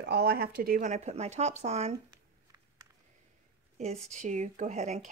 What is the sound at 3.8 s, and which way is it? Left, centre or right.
Speech, right.